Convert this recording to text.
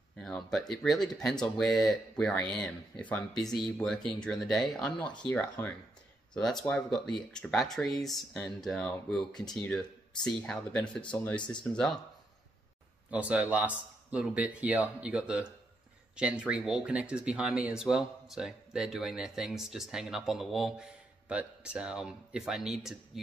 But it really depends on where I am. If I'm busy working during the day, I'm not here at home. So that's why we've got the extra batteries, and we'll continue to see how the benefits on those systems are. Also, last little bit here, you got the Gen 3 wall connectors behind me as well. So they're doing their things, just hanging up on the wall. But if I need to